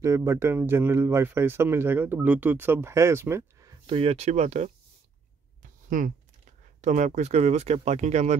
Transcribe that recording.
Button, general, wifi सब मिल जाएगा। तो ब्लूटूथ सब है इसमें, तो ये अच्छी बात है। तो मैं आपको इसका reverse parking camera.